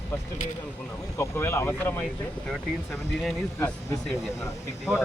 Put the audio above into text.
First phase అనుకున్నాము. ఇంకొకవేళ అవసరమైతే 1379 is this area.